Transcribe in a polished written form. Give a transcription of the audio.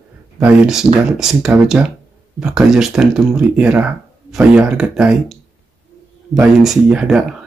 Baay'een isin jaalladha, isin kabajaa. Bakka jirtan umurii dheeraa fayyaa argadhaa. Baay'een isin yaadaa.